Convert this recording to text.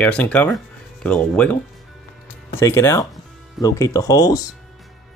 Garrison cover, give it a little wiggle, take it out, locate the holes.